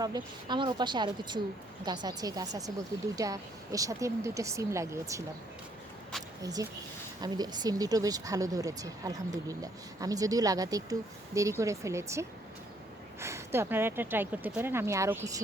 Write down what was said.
Problem. আমার ওপাশে আরও কিছু গাছ আছে বলতে দুইটা, এর সাথে আমি দুইটা সিম লাগিয়েছিলাম। এই যে আমি সিম দুটো বেশ ভালো ধরেছে আলহামদুলিল্লাহ। আমি যদিও লাগাতে একটু দেরি করে ফেলেছি, তো আপনারা একটা ট্রাই করতে পারেন। আমি আরও কিছু।